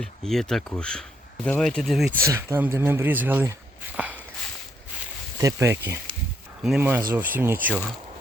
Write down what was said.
Є також. Давайте дивитися там, де ми бризгали Теппекі. Нема зовсім нічого.